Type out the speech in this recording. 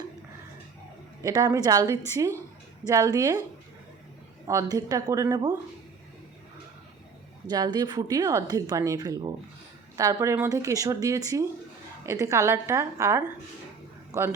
এটা আমি জাল দিচ্ছি, জাল দিয়ে অর্ধেকটা করে নেব। জাল দিয়ে ফুটিয়ে অর্ধেক বানিয়ে ফেলবো। তারপরে এর মধ্যে কেশর দিয়েছি, এতে কালারটা আর গন্ধ।